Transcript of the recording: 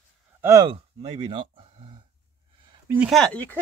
Oh, maybe not. I mean, you